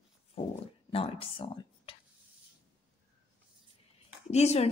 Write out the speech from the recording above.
4. Now it's solved. These students.